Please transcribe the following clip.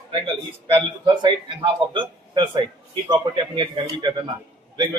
Triangle is parallel to third side and half of the third side. He property आपण या ठिकाणी विद्यार्थ्यांना वेगवेगळ्या.